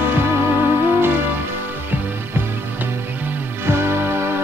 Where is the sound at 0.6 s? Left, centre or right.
Right.